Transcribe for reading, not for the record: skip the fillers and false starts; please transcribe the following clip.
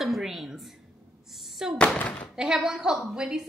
Greens. So good. They have one called Wendy.